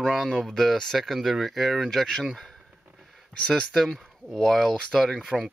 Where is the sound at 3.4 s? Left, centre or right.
Centre.